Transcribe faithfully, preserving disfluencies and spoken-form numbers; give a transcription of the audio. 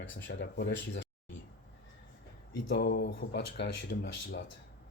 Jak sąsiada podeszli za i to chłopaczka siedemnaście lat.